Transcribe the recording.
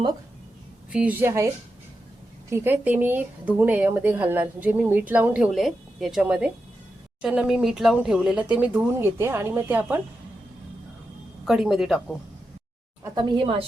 मग फिश जे आहेत, ठीक आहे, ते मी धुवून यामध्ये घालणार. जे मी मीठ लावून ठेवले याच्यामध्ये, त्यांना मी मीठ लावून ठेवलेलं ते मी धुवून घेते आणि मग ते आपण कढीमध्ये टाकू. आता मी हे मासे.